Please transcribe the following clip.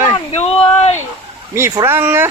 รั่งด้วย มีฝรั่งนะ